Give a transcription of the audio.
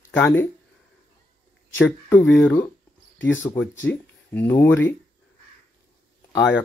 కానీ చెట్టు వేరు తీసుకొచ్చి నూరి ఆ యొక్క.